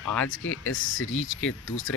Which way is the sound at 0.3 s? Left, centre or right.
Left.